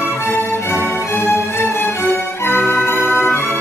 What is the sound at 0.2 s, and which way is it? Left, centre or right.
Music, left.